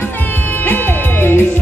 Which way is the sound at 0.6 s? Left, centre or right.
Left.